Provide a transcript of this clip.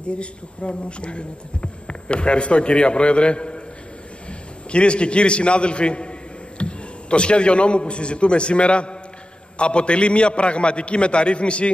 Τήρηση του χρόνου όσο γίνεται. Ευχαριστώ, κυρία Πρόεδρε. Κυρίες και κύριοι συνάδελφοι, το σχέδιο νόμου που συζητούμε σήμερα αποτελεί μια πραγματική μεταρρύθμιση.